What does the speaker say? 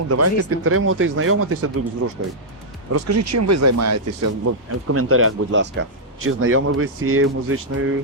Давайте Звісно. підтримувати і знайомитися друг з дружкою. Розкажіть, чим ви займаєтеся в коментарях, будь ласка. Чи знайомі ви з цією музичною?